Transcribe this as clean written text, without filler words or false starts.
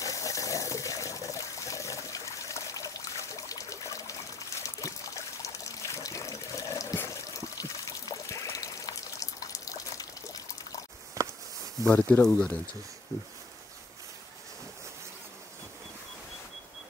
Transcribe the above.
भरेतिर उ गरे हुन्छ।